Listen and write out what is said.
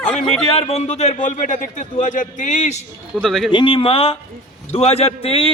আমি মিডিয়ার বন্ধুদের বলবো এটা দেখতে 2023 ইনি মা 2023।